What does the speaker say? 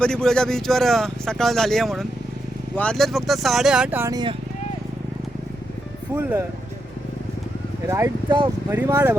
गणपतीपुळेच्या बीचवर सकाळ झाली आहे म्हणून. वाजलेत फक्त 8:30 आणि फुल राईडचा भरीमार आहे.